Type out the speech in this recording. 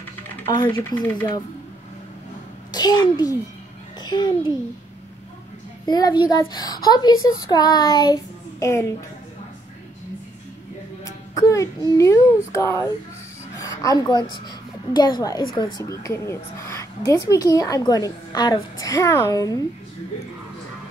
100 pieces of candy. Candy. Love you guys. Hope you subscribe. And good news, guys. I'm going to, guess what? It's going to be good news. This weekend, I'm going out of town.